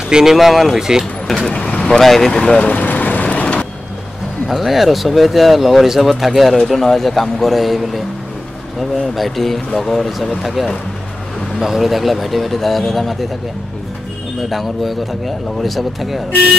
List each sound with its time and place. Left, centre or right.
0.1 s speech: centre
0.7 s speech: centre
1.2 s speech: centre
1.5 s vehicle: left
1.9 s speech: centre
2.3 s speech: left
2.6 s vehicle: left
3.3 s vehicle: left
4.5 s speech: centre
9.1 s speech: centre
14.5 s speech: centre